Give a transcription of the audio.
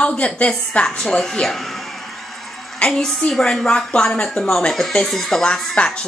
I'll get this spatula here. And you see we're in rock bottom at the moment, but this is the last spatula.